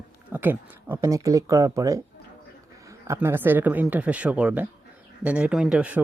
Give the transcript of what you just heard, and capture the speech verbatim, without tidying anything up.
ওকে, ওপেনে ক্লিক করার পরে আপনার কাছে এরকম ইন্টারফেস শো করবে। দেন এরকম ইন্টারফেস শো।